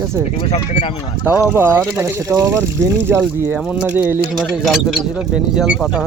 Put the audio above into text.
আছে? তাও আবার মানে সেটাও আবার বেনি জাল দিয়ে, এমন না যে ইলিশ মাছের জাল পেতেছিল, বেনি জাল পাতা।